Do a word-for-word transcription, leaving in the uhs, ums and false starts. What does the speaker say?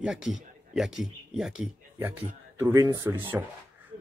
Yaki, Yaki, Yaki, Yaki. Trouvez une solution.